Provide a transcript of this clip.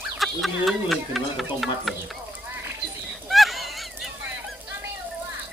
ลึงลึงขึ้นมาก็ต้มมัดเลย